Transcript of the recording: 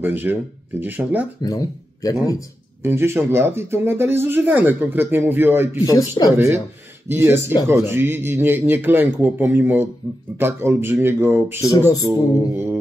Będzie 50 lat? No, jak nic. 50 lat i to nadal jest używane. Konkretnie mówię o IPv4. I jest, i chodzi, i nie klękło pomimo tak olbrzymiego przyrostu.